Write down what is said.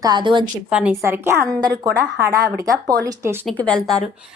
కాదు అని చెప్పనేసరికి అందరూ కూడా హడావిడిగా పోలీస్ స్టేషన్కి వెళ్తారు.